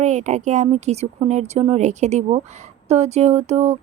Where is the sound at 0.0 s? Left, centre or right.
Right.